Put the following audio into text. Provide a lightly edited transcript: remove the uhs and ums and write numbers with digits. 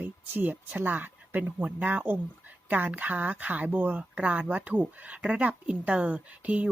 เฉียบฉลาดเป็นหัวหน้าองค์การค้าขายโบราณวัตถุระดับอินเตอร์ที่อยู่